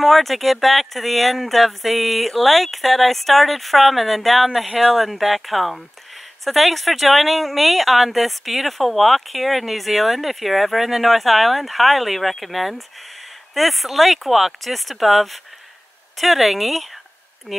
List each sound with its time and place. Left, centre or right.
0.0 s speech: centre